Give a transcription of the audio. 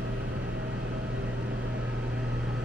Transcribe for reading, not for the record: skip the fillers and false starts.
(no speech)